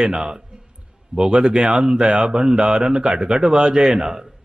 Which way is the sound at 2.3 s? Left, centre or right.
Right.